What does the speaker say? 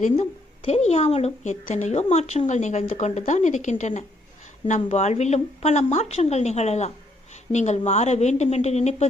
தெரிந்தும் தெரியாமலும் எத்தனையோ மாற்றங்கள் நிகழ்ந்து கொண்டுதான் இருக்கின்றன. நம் வாழ்விலும் பல மாற்றங்கள் நிகழலாம். நீங்கள் மாற வேண்டும் என்று நினைப்பது.